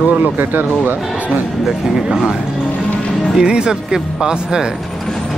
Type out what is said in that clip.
और लोकेटर होगा उसमें देखेंगे कहाँ है। इन्हीं सब के पास है।